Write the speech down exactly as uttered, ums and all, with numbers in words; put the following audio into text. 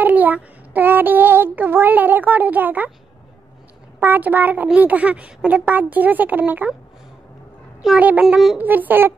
कर लिया तो यार ये एक वर्ल्ड रिकॉर्ड हो जाएगा पांच बार करने का, मतलब पाँच जीरो से करने का। और ये बंदा फिर से लग।